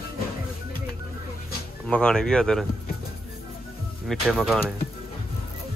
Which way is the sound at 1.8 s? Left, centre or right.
Centre.